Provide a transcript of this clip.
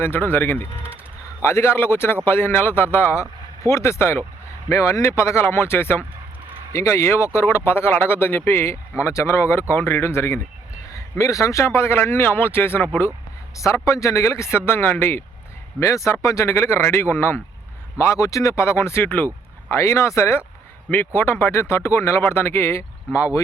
సాధించడం జరిగింది. అధికారంలోకి వచ్చిన 15 నెలల తర్వాత పూర్తి స్థాయిలో మేము అన్ని పథకాలు అమలు చేశాం, ఇంకా ఏ ఒక్కరు కూడా పథకాలు అడగొద్దని చెప్పి మన చంద్రబాబు గారు కౌంటర్ ఇవ్వడం జరిగింది. మీరు సంక్షేమ పథకాలు అన్నీ అమలు చేసినప్పుడు సర్పంచ్ ఎన్నికలకి సిద్ధంగా అండి, మేము సర్పంచ్ ఎన్నికలకి రెడీగా ఉన్నాం, మాకు వచ్చింది 11 సీట్లు అయినా సరే మీ కూటమి పార్టీని తట్టుకొని నిలబడటానికి మా.